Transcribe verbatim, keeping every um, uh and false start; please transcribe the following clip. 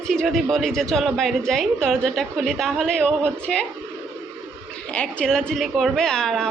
যদি বলি যে চলো বাইরে যাই, দরজাটা খুলি, তাহলে ও হচ্ছে এক চেল্লাচিল্লি করবে আর।